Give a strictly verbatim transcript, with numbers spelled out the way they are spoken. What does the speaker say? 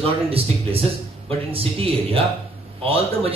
Not in district places, but in city area, all the.